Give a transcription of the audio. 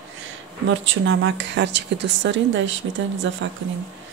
مرچ و نمک هرچی که دوست دارین درش می‌تونین اضافه کنین.